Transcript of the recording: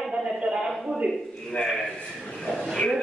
Δεν τώρα, τραγούδι. Ναι.